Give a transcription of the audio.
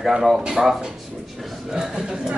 Got all the profits, which is.